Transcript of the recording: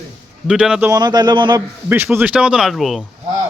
দুইটা না তো মনে হয়, তাহলে মনে হয় 20-25টা মতন আসবো। হ্যাঁ।